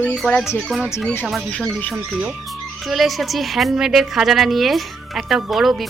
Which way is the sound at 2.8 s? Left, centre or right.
Centre.